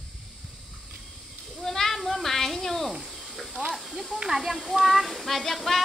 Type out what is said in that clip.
Mbuo naaiv mbuo maaic haaix nyungc? Yie bun maaic ndiangx-guaa. Maaic ndiangx-guaa